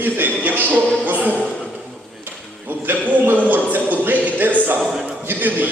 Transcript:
Якщо послухайте, ну для кого ми говоримо, це одне і те саме. Єдиний.